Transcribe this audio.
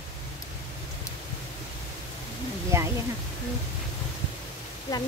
Dài vậy ha. Làm.